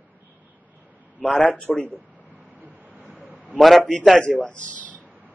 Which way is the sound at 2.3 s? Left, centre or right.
Right.